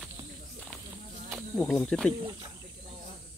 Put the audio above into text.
Ủa, làm chết tịch.